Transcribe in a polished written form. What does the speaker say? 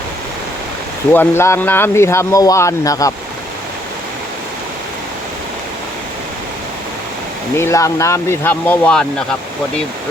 ส่วนรางน้ำที่ทำเมื่อวานนะครับ อันนี้รางน้ำที่ทำเมื่อวานนะครับพอดี